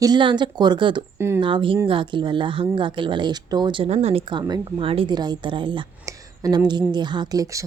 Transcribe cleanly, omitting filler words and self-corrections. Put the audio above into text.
ಇಲ್ಲ ಅಂದರೆ ಕೊರಗೋದು, ನಾವು ಹಿಂಗೆ ಹಾಕಿಲ್ವಲ್ಲ, ಹಂಗೆ ಹಾಕಿಲ್ವಲ್ಲ. ಎಷ್ಟೋ ಜನ ನನಗೆ ಕಾಮೆಂಟ್ ಮಾಡಿದ್ದೀರ ಈ ಥರ ಎಲ್ಲ, ನಮ್ಗೆ ಹಿಂಗೆ ಹಾಕ್ಲಿಕ್ಕೆ.